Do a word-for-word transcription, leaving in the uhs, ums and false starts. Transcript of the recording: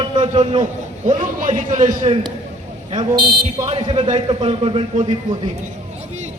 জন্য অলোক মাঝি চলে এসেছেন এবং কিপার হিসেবে দায়িত্ব পালন করবেন প্রদীপ মোদী।